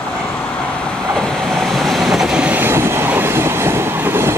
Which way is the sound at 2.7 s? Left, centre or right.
Right.